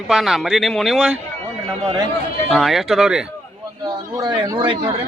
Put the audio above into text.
ನಾ ಮರಿ ನಿಮ್ಮ ನೀವು? ನಮ್ಮವ್ರೆ. ಹಾಂ, ಎಷ್ಟು ಅದಾವ್ರಿ? 100 ಐತಿ ನೋಡ್ರಿ.